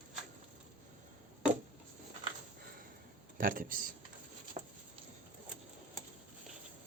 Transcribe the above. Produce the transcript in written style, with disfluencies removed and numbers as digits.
Tertemiz.